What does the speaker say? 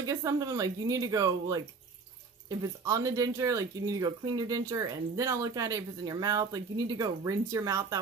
Like, it's something like you need to go, like, if it's on the denture, like you need to go clean your denture and then I'll look at it. If it's in your mouth, like you need to go rinse your mouth out.